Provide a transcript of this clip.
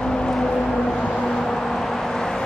(no speech)